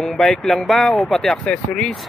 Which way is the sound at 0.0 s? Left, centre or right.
Centre.